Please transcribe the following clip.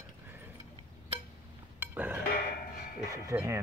This is a hand.